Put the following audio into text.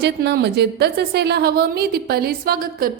मजेत ना? मजेतच असायला हवं. मी दीपाली स्वागत करते.